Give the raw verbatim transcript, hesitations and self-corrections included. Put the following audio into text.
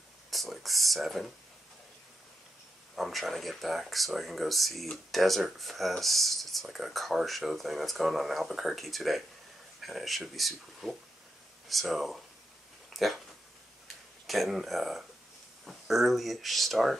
It's like seven. I'm trying to get back so I can go see Desertfest. It's like a car show thing that's going on in Albuquerque today, and it should be super cool. So, yeah, getting a early-ish start.